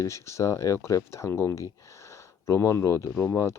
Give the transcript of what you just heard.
식사, aircraft 항공기, Roman road 로마.